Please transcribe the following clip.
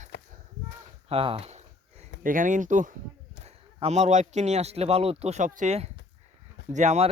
হ্যাঁ, এখানে কিন্তু আমার ওয়াইফকে নিয়ে আসলে ভালো হতো সবচেয়ে, যে আমার।